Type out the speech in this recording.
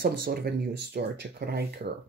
Some sort of a new start te krijgen.